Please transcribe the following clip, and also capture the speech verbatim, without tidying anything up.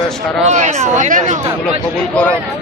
সারা মাস রমজান কবুল করো।